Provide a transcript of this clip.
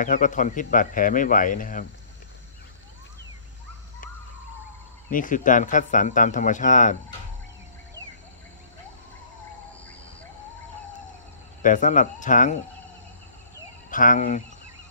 เขาก็ทนพิษบาดแผลไม่ไหวนะครับ นี่คือการคัดสรรตามธรรมชาติ แต่สำหรับช้าง พัง